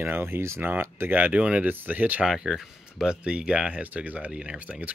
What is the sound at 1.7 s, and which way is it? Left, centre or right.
Speech, right.